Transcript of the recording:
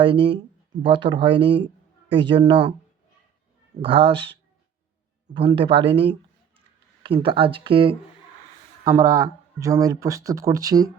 হয়নি, বতর হয়নি, এই জন্য ঘাস বুনতে পারিনি। কিন্তু আজকে আমরা জমির প্রস্তুত করছি।